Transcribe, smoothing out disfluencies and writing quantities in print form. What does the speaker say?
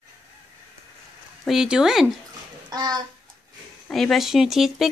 What are you doing? Are you brushing your teeth, big?